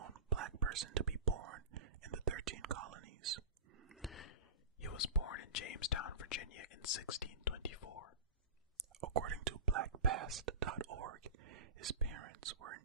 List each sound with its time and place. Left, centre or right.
0.0 s whispering: right
4.8 s whispering: left
8.7 s whispering: right